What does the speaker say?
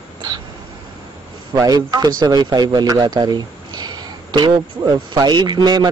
5 फिर से वही 5 वाली बात आ रही है। तो 5 में।